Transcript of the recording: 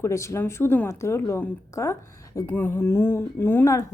করেছিলাম শুধুমাত্র লঙ্কা, নুন আর।